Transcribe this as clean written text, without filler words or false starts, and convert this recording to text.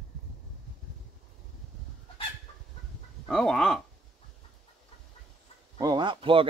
Oh, wow. Well, that plug